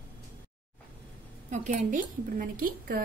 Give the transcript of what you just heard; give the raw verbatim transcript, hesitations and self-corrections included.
okay అండి, ఇప్పుడు మనకి